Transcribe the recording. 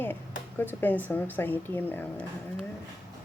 ก็จะเป็นสำหรับใส่ HTML นะคะ